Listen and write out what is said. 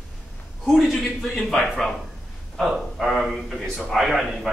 Who did you get the invite from? Oh, okay, so I got an invite.